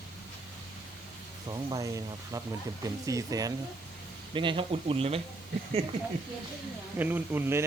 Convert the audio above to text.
สองใบนะครับ รับเงินเต็มๆ400,000เป็นไงครับ อุ่นๆเลยไหม เงินอุ่นๆเลย.